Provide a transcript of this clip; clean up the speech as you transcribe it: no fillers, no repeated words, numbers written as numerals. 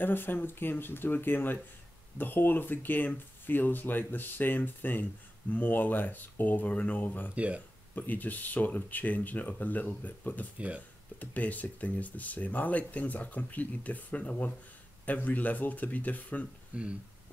Ever find with games, you'll do a game like the whole of the game feels like the same thing more or less over and over. Yeah. But you're just sort of changing it up a little bit. But the basic thing is the same. I like things that are completely different. I want every level to be different.